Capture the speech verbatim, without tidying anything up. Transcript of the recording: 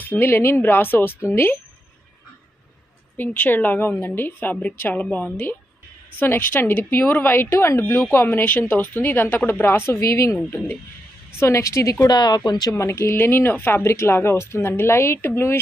వస్తుంది. Lenin brasso వస్తుంది. Pink shade లాగా ఉందండి ఫ్యాబ్రిక్, చాలా బాగుంది. సో నెక్స్ట్ అండి, ఇది pure white and blue కాంబినేషన్తో వస్తుంది. ఇదంతా కూడా బ్రాసో వీవింగ్ ఉంటుంది. సో నెక్స్ట్ ఇది కూడా కొంచెం మనకి లెనిన్ ఫ్యాబ్రిక్ లాగా వస్తుందండి. Light blue.